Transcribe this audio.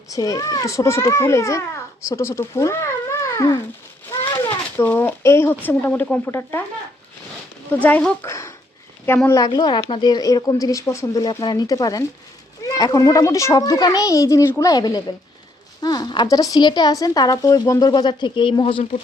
হচ্ছে একটু ছোট ছোট ফুল, এই যে ছোট ছোট ফুল। তো এই হচ্ছে মোটামুটি কমফোর্টারটা। তো যাই হোক, কেমন লাগলো? আর আপনাদের এরকম জিনিস পছন্দ হলে আপনারা নিতে পারেন। এখন মোটামুটি সব দোকানে এই জিনিসগুলো অ্যাভেলেবেল। হ্যাঁ, আর যারা সিলেটে আছেন তারা তো ওই বন্দরবাজার থেকে, এই মহাজনপুর।